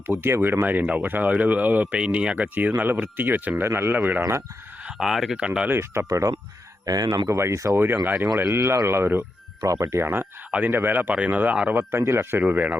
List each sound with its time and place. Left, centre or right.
0.1 s speech: right
3.6 s speech: right
4.9 s speech: centre
5.4 s speech: centre
5.6 s speech: right
6.1 s speech: right
6.8 s speech: right
7.3 s speech: right
8.0 s speech: right
8.4 s speech: right
9.6 s speech: right
11.9 s speech: right
12.5 s speech: right